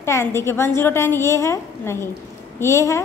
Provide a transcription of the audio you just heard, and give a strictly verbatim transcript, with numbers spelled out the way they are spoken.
Ten. देखिए one zero ten ये है, नहीं ये है।